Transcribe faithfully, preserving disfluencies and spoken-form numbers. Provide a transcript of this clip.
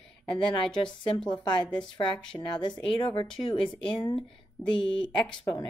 And then I just simplify this fraction. Now this eight over two is in the exponent.